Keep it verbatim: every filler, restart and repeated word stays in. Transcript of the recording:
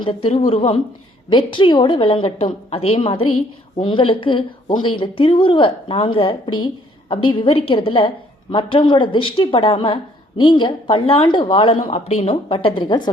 இந்த திருவுருவம் வெற்றியோடு விளங்கட்டும். அதே மாதிரி உங்களுக்கு உங்க இந்த திருவுருவ நாங்க இப்படி அப்படி விவரிக்கிறதுல மற்றவங்களோட திருஷ்டி படாம நீங்க பல்லாண்டு வாழணும் அப்படின்னு பட்டத்திரிகள்.